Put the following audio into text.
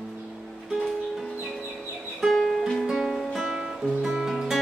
(no speech)